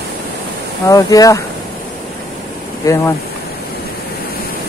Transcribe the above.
Oke ya. Oke, man.